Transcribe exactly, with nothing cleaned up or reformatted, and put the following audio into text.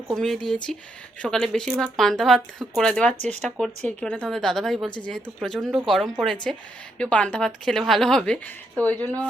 কমিয়ে দিয়েছি। সকালে বেশিরভাগ পান্তা ভাত করে দেওয়ার চেষ্টা করছি আর কি। মানে তোমাদের দাদাভাই বলছে যেহেতু প্রচণ্ড গরম পড়েছে, একটু পান্তা ভাত খেলে ভালো হবে, তো ওই জন্য।